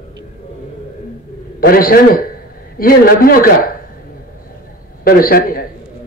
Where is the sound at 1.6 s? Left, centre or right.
Left.